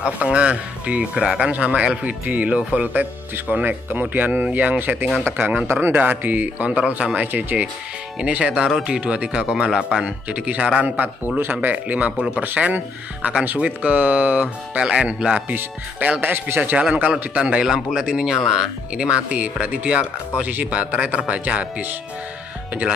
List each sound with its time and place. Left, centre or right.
0.2 s a man's voice: centre
5.7 s a man's voice: right; by 15.5 s centre
16.2 s a man's voice: right
16.9 s speech: centre